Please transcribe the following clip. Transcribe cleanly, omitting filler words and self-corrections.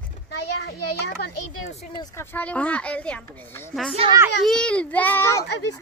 Nej, jeg har kun en, det er usynlighedskraft. Charlie, hun har alle de andre. Jeg har ild, vand. At hvis